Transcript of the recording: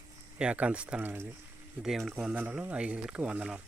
ఏకాంత స్థలం ఇది. దేవునికి వందనాలు, అయ్యగారికి వందనాలు.